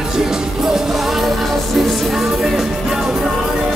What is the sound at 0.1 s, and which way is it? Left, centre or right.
Music, centre.